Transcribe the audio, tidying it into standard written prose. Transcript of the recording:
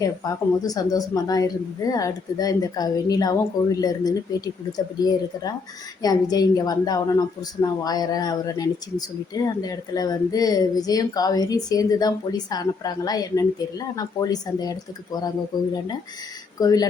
பார்க்கும்போது சந்தோஷமாக தான் இருந்தது. அடுத்ததாக இந்த வெண்ணிலாவும் கோவிலில் இருந்துன்னு பேட்டி கொடுத்தபடியே இருக்கிறா. என் விஜய் இங்கே வந்தாகணும், நான் புருஷனாக வாயறேன் அவரை நினச்சின்னு சொல்லிட்டு அந்த இடத்துல வந்து விஜயும் காவேரியும் சேர்ந்து தான் போலீஸ் அனுப்புகிறாங்களா என்னன்னு தெரியல. ஆனால் போலீஸ் அந்த இடத்துக்கு போகிறாங்க கோவிலாண்ட.